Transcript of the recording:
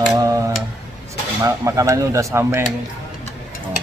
Makanannya udah sampai nih.